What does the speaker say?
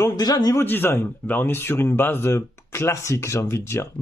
Donc déjà niveau design, on est sur une base classique, j'ai envie de dire.